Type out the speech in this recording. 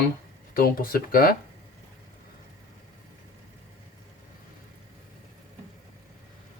W tą posypkę.